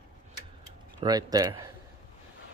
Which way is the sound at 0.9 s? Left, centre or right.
Centre.